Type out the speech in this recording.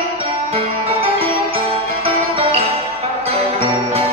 (no speech)